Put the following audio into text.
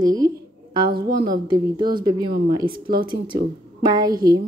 As one of Davido's baby mama is plotting to buy him.